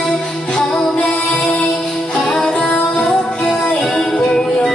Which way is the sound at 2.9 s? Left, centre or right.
Centre.